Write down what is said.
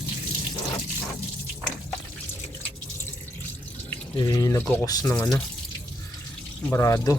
Yung nagkukos ng ano, barado.